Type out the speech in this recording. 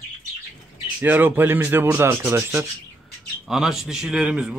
Diğer opalimiz de burada arkadaşlar. Anaç dişilerimiz.